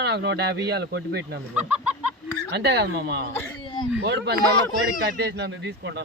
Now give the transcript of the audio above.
నాకు 150 ఇయ్యాలి కొట్టి పెట్టినందుకు, అంతే కదా మామ? కోడి పందాల్లో కోడికి కట్టేసినందుకు తీసుకుంటాను.